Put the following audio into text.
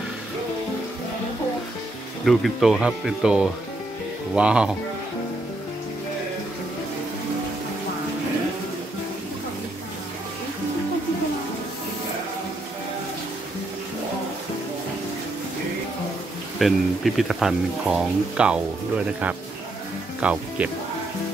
ดูปิ่นโตครับปิ่นโต ว้าว เป็นพิพิธภัณฑ์ของเก่าด้วยนะครับ เก่าเก็บ